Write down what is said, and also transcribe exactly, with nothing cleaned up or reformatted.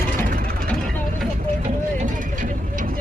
ಅವರು ಸಪೋರ್ಟು ಎಲ್ಲ ಪ್ರತಿಯೊಂದು.